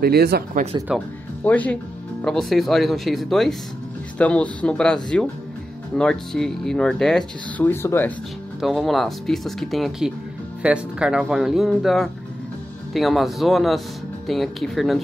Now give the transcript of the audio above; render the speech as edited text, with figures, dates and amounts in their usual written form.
Beleza? Como é que vocês estão? Hoje, para vocês, Horizon Chase 2. Estamos no Brasil, Norte e Nordeste, Sul e Sudoeste. Então vamos lá, as pistas que tem aqui: Festa do Carnaval em Olinda, tem Amazonas, tem aqui Fernando.